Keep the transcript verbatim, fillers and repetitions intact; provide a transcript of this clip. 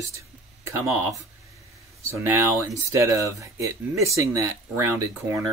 Come off. So now instead of it missing that rounded corner,